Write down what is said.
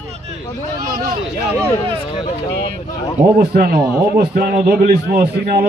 Obostrano, obostrano dobili smo signal.